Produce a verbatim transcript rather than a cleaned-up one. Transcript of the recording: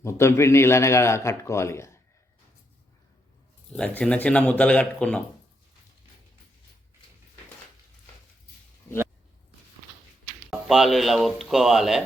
మొత్తం పిండి ఇలానే కట్టుకోవాలి. ఇక ఇలా చిన్న చిన్న ముద్దలు కట్టుకున్నాం. ఇలా అప్పాలు ఇలా ఒత్తుకోవాలి.